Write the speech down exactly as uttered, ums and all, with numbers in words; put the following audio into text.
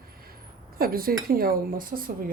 Tabii zeytinyağı olmazsa sıvı yağ.